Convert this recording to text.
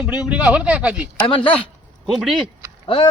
कोंबडी उंबडी गावल का एखादी? काय म्हणलं? कोंबडी. अ,